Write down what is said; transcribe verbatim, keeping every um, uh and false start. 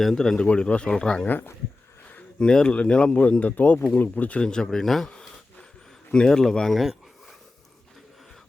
ரெண்டு கோடி ரூபா சொல்கிறாங்க. நேரில் நிலம் இந்த தோப்பு உங்களுக்கு பிடிச்சிருந்துச்சி அப்படின்னா நேரில் வாங்க.